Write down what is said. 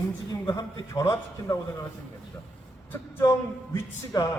움직임과 함께 결합시킨다고 생각하시면 됩니다. 특정 위치가.